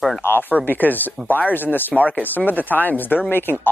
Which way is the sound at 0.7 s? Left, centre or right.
Left.